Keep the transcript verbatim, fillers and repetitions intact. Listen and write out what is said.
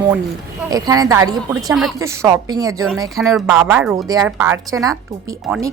মনি। এখানে দাঁড়িয়ে পড়েছি আমরা কিছু শপিংয়ের জন্য। এখানে ওর বাবা রোদে আর পারছে না, টুপি অনেক।